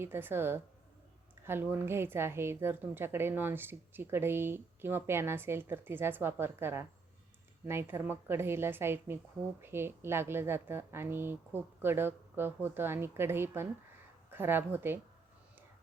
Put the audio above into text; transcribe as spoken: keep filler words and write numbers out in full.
तसं हलवून घ्यायचं आहे. जर तुमच्याकडे नॉनस्टिकची कढई किंवा पॅन असेल तर तिचाच वापर करा, नाहीतर मग कढईला साईडनी खूप हे लागलं जातं आणि खूप कडक होतं आणि कढई पण खराब होते.